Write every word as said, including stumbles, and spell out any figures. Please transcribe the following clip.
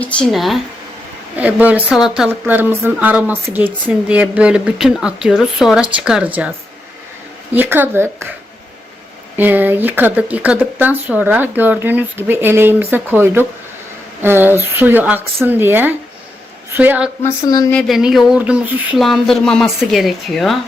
İçine böyle salatalıklarımızın aroması geçsin diye böyle bütün atıyoruz. Sonra çıkaracağız. Yıkadık. Ee, yıkadık. Yıkadıktan sonra gördüğünüz gibi eleğimize koyduk. Ee, suyu aksın diye. Suya akmasının nedeni yoğurdumuzu sulandırmaması gerekiyor.